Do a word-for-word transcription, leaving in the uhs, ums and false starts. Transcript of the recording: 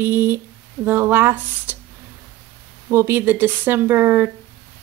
Be the last will be the December.